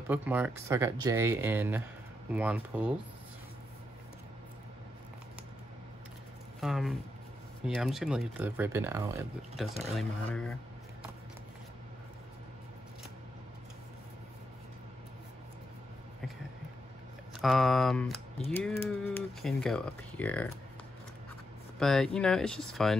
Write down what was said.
Bookmarks, so I got J in Wonpils. Yeah, I'm just gonna leave the ribbon out. It doesn't really matter. Okay. You can go up here. But, you know, it's just fun.